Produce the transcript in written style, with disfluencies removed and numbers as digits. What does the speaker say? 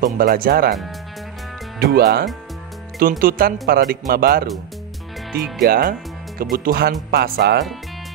Pembelajaran. 2. Tuntutan paradigma baru. 3. Kebutuhan pasar.